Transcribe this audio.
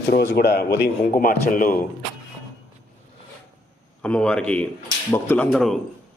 ప్రతిరోజు కూడా ఉదయం కుంకుమార్చనలు అమ్మవారికి భక్తులందరూ.